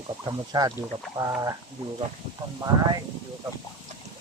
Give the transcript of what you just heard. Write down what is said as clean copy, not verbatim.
กับธรรมชาติอยู่กับป่าอยู่กับต้นไม้อยู่กับ